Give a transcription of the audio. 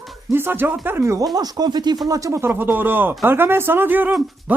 Nisa cevap vermiyor. Vallahi şu konfetiyi fırlatacağım o tarafa doğru. Gargamel sana diyorum.